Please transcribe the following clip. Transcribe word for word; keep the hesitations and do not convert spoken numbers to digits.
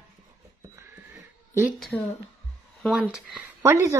It uh, want. What is